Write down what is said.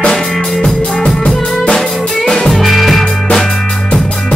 Oh, got me feeling.